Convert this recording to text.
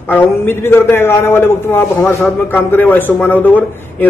और उम्मीद भी करते हैं कि आने वाले वक्त में आप हमारे साथ में काम करें वॉइस ऑफ मानवता पर।